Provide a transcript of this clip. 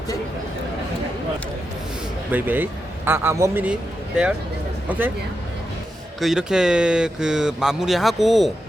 Wait, wait. 아, 1 minute there. 오케이. 이렇게 마무리하고.